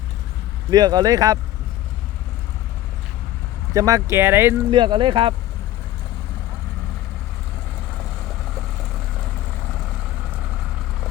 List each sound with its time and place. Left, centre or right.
0.7 s speech: centre
3.8 s speech: centre